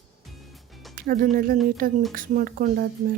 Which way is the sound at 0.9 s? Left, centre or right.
Right.